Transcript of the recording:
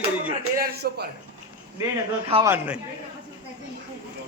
બેને તો ખાવાનું નહીં.